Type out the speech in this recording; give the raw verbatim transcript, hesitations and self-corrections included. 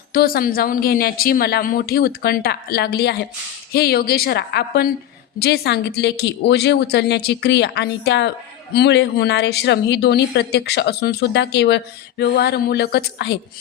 तो समजावून घेण्याची मला मोठी उत्कंठा लागली आहे. हे योगेश्वरा, आपण जे सांगितले की ओझे उचलण्याची क्रिया आणि त्यामुळे होणारे श्रम ही दोन्ही प्रत्यक्ष असूनसुद्धा केवळ व्यवहारमूलकच आहेत.